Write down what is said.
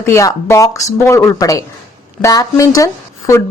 Box ball ഉൾപ്പെടെ badminton, football.